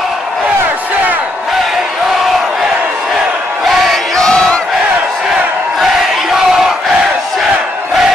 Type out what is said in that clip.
Fair share! Pay your fair share! Pay your fair share! Pay your fair share!